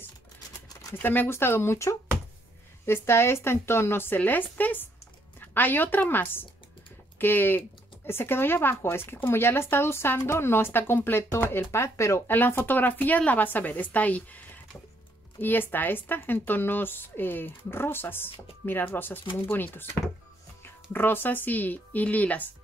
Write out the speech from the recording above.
Esta me ha gustado mucho. Está esta en tonos celestes. Hay otra más que se quedó ahí abajo. Es que como ya la he estado usando, no está completo el pad, pero en las fotografías la vas a ver. Está ahí. Y está esta en tonos rosas. Mira, rosas muy bonitos. Rosas y lilas.